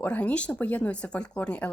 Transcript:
Органічно поєднуються фольклорні